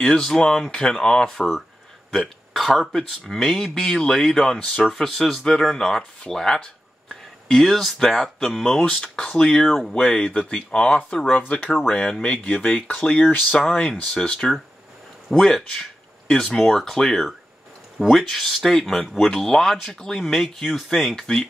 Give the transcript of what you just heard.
Islam can offer that carpets may be laid on surfaces that are not flat? Is that the most clear way that the author of the Quran may give a clear sign, sister? Which is more clear? Which statement would logically make you think the